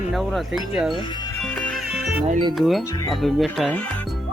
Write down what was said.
નવરા થઈ ગયા હવે, નાઈ લીધું હે, આપણે બેઠા હે.